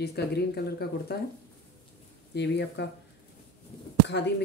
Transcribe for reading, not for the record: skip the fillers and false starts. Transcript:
इसका green colour का कुर्ता है, ये भी आपका खादी में।